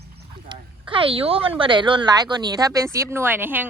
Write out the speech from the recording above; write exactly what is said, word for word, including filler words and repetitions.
ไข่อยูมันบ่ได้ล่นหลายกว่านี้ ถ้าเป็นสิบหน่วยนี่แห้ง